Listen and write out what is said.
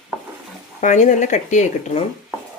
പാനി നല്ല കട്ടിയായി കിട്ടണം.